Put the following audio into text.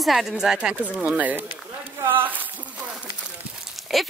Serdim zaten kızım onları. Efe.